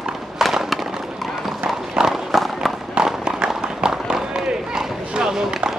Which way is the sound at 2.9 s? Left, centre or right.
Right.